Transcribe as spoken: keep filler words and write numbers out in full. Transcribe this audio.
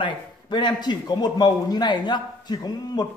Này bên em chỉ có một màu như này nhá, chỉ có một.